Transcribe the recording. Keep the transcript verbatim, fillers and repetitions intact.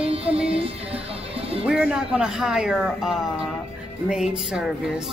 For me, we're not gonna hire a maid service.